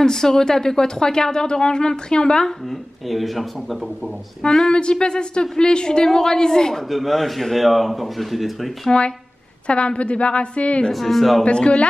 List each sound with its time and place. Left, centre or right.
0.0 s speech: centre
3.1 s speech: centre
4.4 s speech: centre
4.7 s speech: left
6.9 s speech: centre
8.9 s a woman's voice: left
10.9 s speech: centre
11.4 s a woman's voice: left